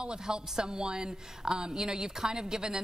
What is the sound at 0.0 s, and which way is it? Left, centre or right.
A woman's voice, right.